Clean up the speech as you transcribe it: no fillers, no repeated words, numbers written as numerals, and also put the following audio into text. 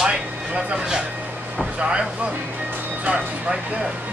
Right, left uppercut. Rosario, look. Rosario, right there.